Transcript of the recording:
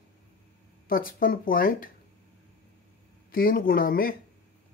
55.3 गुणा में।